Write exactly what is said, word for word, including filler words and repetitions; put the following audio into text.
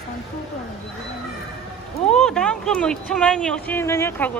おお、ダン君も一丁前にお尻の匂い嗅ぐ。